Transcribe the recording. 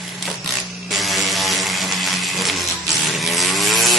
(no speech)